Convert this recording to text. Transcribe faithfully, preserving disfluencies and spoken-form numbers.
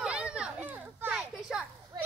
Okay, sure.